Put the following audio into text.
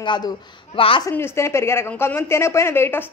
కాదు, వాసన చూస్తేనే పెరిగే రకం. కొంతమంది తినకపోయినా వెయిట్ వస్తుంది.